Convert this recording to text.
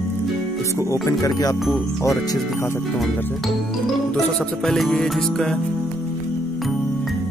इसको ओपन करके आपको और अच्छे से दिखा सकता हूँ अंदर से। दोस्तों सबसे पहले ये जिसका।